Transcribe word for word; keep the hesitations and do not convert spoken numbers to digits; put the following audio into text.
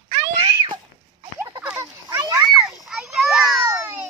Ayaw! Ayaw! Ayaw!